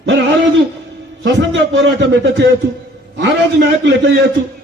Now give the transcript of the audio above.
మరి ఆ రోజు స్వతంత్ర పోరాటం ఎట్లా చేయొచ్చు? ఆ రోజు నాయకులు ఎట్లా చేయొచ్చు?